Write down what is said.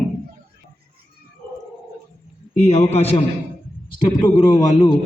ఈ అవకాశం step to grow వాళ్ళు.